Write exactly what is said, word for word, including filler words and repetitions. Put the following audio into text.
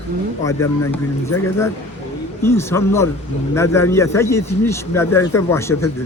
Adəmdən günümüzə qədər insanlar mədəniyyətə getmiş, mədəniyyətə vahşətə dönmüş.